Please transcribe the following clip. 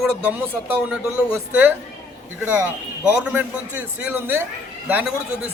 కూడా దమ్ము సత్తా ఉండేటోళ్ళు వస్తే ఇక్కడ గవర్నమెంట్ నుంచి సీల్ ఉంది, దాన్ని కూడా చూపిస్తాం.